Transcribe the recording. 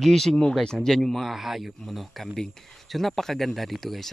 Gising mo guys, nandiyan yung mga hayop mo, no, kambing. So napakaganda dito guys.